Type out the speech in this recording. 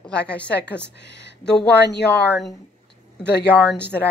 Like I said, because the yarns that I